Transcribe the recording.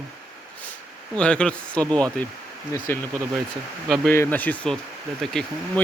Ну, гайкорот слабуватий, не сильно подобається. Аби на 600 для таких.